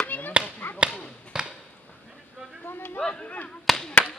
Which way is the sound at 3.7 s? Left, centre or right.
Centre.